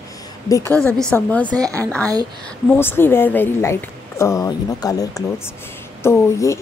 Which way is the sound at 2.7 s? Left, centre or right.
Centre.